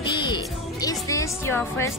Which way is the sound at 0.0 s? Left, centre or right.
Centre.